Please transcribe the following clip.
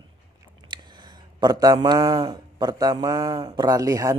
Pertama, peralihan.